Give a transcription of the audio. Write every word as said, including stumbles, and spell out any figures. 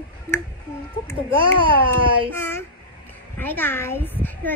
Talk to guys. Hi guys.